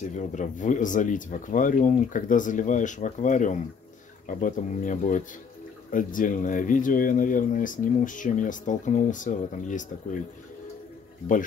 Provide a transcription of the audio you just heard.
Ведра залить в аквариум. Когда заливаешь в аквариум, об этом у меня будет отдельное видео, я, наверное, сниму, с чем я столкнулся. В этом есть такой большой.